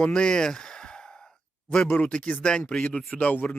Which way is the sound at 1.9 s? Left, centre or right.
Left.